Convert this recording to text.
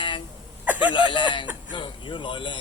ง คือลอยแรง No, you're ลอยแรง.